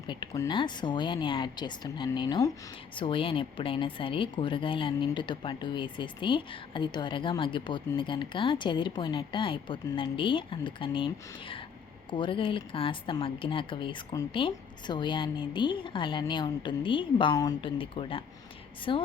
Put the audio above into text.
పెట్టుకున్న సోయాని యాడ్ చేస్తున్నాను నేను. సోయాని ఎప్పుడైనా సరే కూరగాయలు అన్నింటితో పాటు వేసేస్తే అది త్వరగా మగ్గిపోతుంది కనుక చెదిరిపోయినట్టు అయిపోతుందండి. అందుకని కూరగాయలు కాస్త మగ్గినాక వేసుకుంటే సోయా అనేది అలానే ఉంటుంది, బాగుంటుంది కూడా. సో.